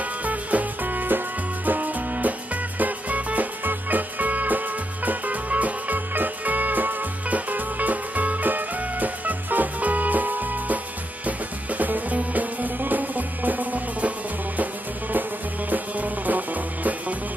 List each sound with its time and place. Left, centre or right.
0.0 s music: right
15.7 s music: right